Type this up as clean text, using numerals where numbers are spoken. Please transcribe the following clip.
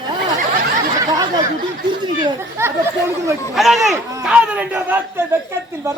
இப்ப காக்கா கூட்டி திருச்சி நிக்கிறாரு. அத பொழுது வைக்க. அதாவது காதல் என்ற வார்த்தை வெட்கத்தில்.